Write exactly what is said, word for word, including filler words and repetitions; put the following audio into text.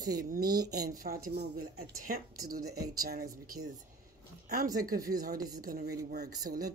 See, me and Fatima will attempt to do the egg challenge because I'm so confused how this is gonna really work. So let.